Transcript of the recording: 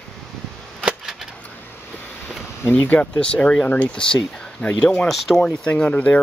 And you've got this area underneath the seat. Now you don't want to store anything under there.